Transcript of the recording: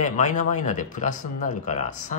マイナマイナでプラスになるから、